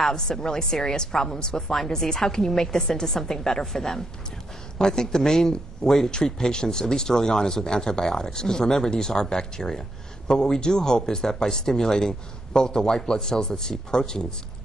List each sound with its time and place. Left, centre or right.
0.0 s speech: centre